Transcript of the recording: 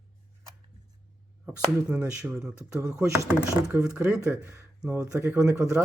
Абсолютно не очевидно. Тобто, хочеш ти їх швидко відкрити, але так як вони квадратні,